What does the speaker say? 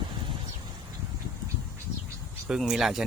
ผึ้งมีหลายช